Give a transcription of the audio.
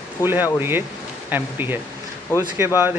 Full है और ये एम्प्टी है। और उसके बाद।